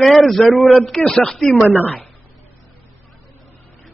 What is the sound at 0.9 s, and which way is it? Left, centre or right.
Speech, centre.